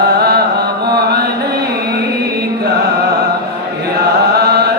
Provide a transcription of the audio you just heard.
আলাইকা ইয়া।